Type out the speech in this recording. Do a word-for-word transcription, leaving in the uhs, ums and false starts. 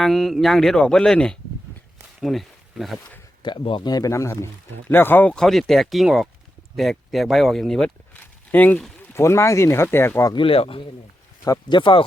างยางเด็ดออกเบิดเลยนี่ มูนี่นะครับก็บอกง่ายไปน้ำนะครับนี่แล้วเขาเขาที่แตกกิ่งออก แตกแตกใบออกอย่างนี้เบิด แหงฝนมาจังซี่นี่เขาแตกออกอยู่แล้ว ครับอย่าเฝ้า